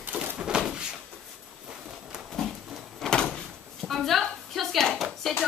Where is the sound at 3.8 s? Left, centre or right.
Centre.